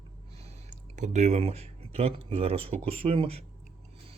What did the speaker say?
Подивимось. І так, зараз фокусуємось.